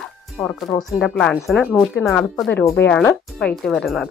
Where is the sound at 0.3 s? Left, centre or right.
Centre.